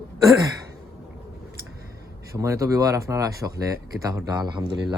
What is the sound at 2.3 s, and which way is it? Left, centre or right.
Speech, centre.